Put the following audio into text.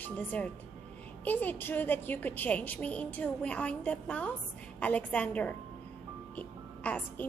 Lizard. Is it true that you could change me into a wind-up mouse? Alexander asked.